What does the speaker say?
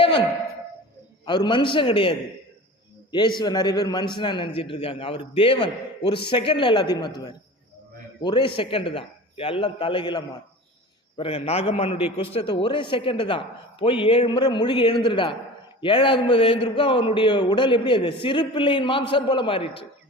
தேவன். அவர் மனுஷன் கிடையாது. இயேசுவை நிறைய பேர் மனுஷனா நினைச்சிட்டு இருக்காங்க. அவர் தேவன். ஒரு செகண்ட்ல எல்லாத்தையும் மாற்றுவார். ஒரே செகண்ட் தான் எல்லாம் தலைகீழா மாறும். பாருங்க, நாகமானுடைய குஷ்டத்தை ஒரே செகண்ட் தான். போய் 7 முறை முழுகி எழுந்துருடா. 7வது முறை எழுந்திருக்கோம், அவனுடைய உடல் எப்படி அது சிறு பிள்ளையின் மாம்சம் போல மாறிட்டு.